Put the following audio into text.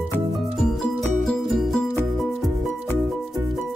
(no speech)